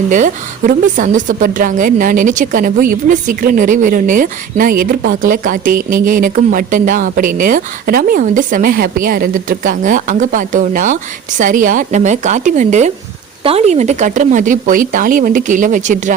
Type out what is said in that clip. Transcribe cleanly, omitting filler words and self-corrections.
வந்து ரொம்ப சந்தோஷப்படுறாங்க. நான் நினைச்ச கனவு இவ்வளோ சீக்கிரம் நிறைவேறும்னு நான் எதிர்பார்க்கல கார்த்தி, நீங்கள் எனக்கு மட்டும்தான் அப்படின்னு ரம்யா வந்து செம ஹாப்பியாக இருந்துட்டு இருக்காங்க. அங்கே பார்த்தோன்னா சரியா நம்ம கார்த்தி வந்து தாலியை வந்து கட்டுற மாதிரி போய் தாலியை வந்து கீழே வச்சிடுறாங்க.